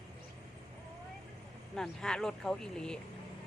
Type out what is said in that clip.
นั่นหารถเขาอีหลี